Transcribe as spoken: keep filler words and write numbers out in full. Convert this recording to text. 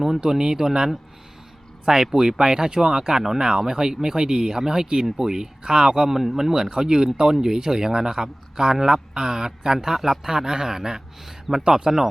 นู้นตัวนี้ตัวนั้น ใส่ปุ๋ยไปถ้าช่วงอากาศหนาวๆไม่ค่อยไม่ค่อยดีครับไม่ค่อยกินปุ๋ยข้าวก็มันมันเหมือนเขายืนต้นอยู่เฉยๆอย่างนั้นนะครับ การรับอาการรับธาตุอาหารน่ะมันตอบสนอง